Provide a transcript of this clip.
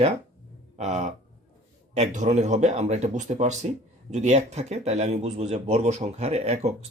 এক ধরনের হবে, আমরা এটা বুঝতে পারছি। যদি এক থাকে তাহলে আমি বুঝবো যে বর্গ সংখ্যার একক।